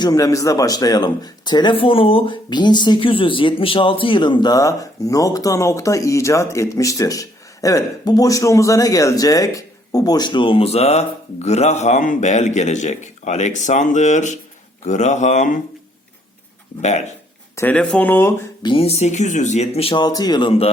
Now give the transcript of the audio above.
Cümlemizle başlayalım. Telefonu 1876 yılında nokta nokta icat etmiştir. Evet, bu boşluğumuza ne gelecek? Bu boşluğumuza Graham Bell gelecek. Alexander Graham Bell. Telefonu 1876 yılında.